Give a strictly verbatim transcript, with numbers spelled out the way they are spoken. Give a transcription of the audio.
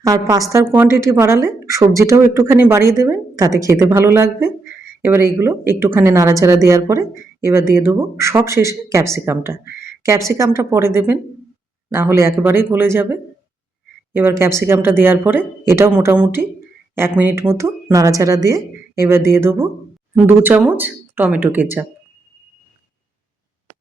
আর পাস্তার quantity বাড়ালে সবজিটাও একটুখানি বাড়িয়ে দেবেন, তাতে খেতে ভালো লাগবে। এবার এইগুলো একটুখানি নাড়াচাড়া দেওয়ার পরে এবার দিয়ে দেবো সব শেষে ক্যাপসিকামটা। ক্যাপসিকামটা পরে দেবেন, না হলে একেবারেই গলে যাবে। এবার ক্যাপসিকামটা দেওয়ার পরে এটাও মোটামুটি এক মিনিট মতো নাড়াচাড়া দিয়ে এবার দিয়ে দেবো দু চামচ টমেটো কেচাপ।